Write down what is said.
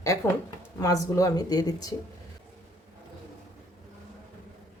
এখন মাছগুলো আমি দিয়ে দিচ্ছি।